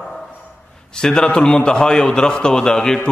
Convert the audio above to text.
سدرة المنتهى یو درخت و د هغې.